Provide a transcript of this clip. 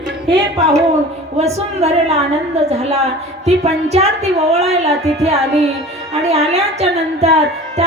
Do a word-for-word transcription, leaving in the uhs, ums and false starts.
हे पाहून वसुंधरेला आनंद झाला. ती पंचारती ओवाळायला तिथे आली आणि आल्याच्या नंतर त्या.